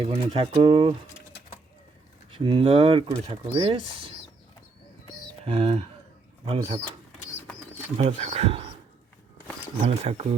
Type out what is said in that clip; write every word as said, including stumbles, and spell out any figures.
বোনে থাকো, সুন্দর করে থাকো, বেশ। হ্যাঁ, ভালো থাকো, ভালো থাকো, ভালো থাকো।